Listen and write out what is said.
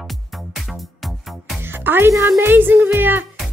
Eine Amazing Rare.